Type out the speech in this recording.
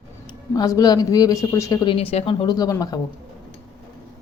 মাছগুলো আমি ধুয়ে বেছে পরিষ্কার করে নিয়েছি। এখন হলুদ লবণ মাখাবো।